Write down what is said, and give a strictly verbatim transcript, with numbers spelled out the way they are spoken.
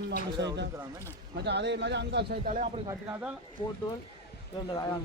அப்படி சைட்டாக மச்சான் அதே மாதிரி அங்கே சைட்டாலே அப்படி கட்டினா தான் போட்டு.